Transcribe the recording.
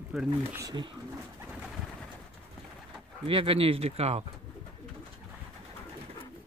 Pernykščiai. Vega neišdykauk.